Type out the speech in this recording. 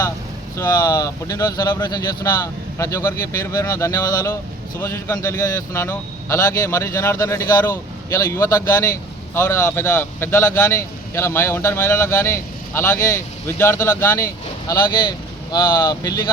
పుట్టినరోజు సెలబ్రేషన్ చేస్తున్న ప్రతి ఒక్కరికి పేరు పేరున ధన్యవాదాలు, శుభసూచకం తెలియజేస్తున్నాను. అలాగే మర్రి జనార్దన్ రెడ్డి గారు ఇలా యువతకు కానీ, పెద్దలకు కానీ, ఇలా ఒంటరి మహిళలకు కానీ, అలాగే విద్యార్థులకు కానీ, అలాగే పెళ్లి.